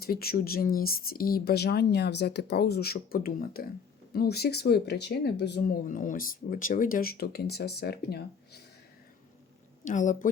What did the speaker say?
Відчудженість і бажання взяти паузу, щоб подумати. Ну, у всіх свої причини, безумовно, ось, вочевидь, аж до кінця серпня. Але потім.